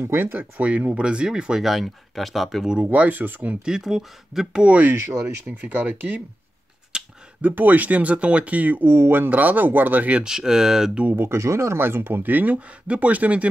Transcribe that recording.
50, que foi no Brasil e foi ganho, cá está, pelo Uruguai, o seu segundo título. Depois, ora, isto tem que ficar aqui. Depois temos então aqui o Andrada, o guarda-redes do Boca Juniors, mais um pontinho. Depois também temos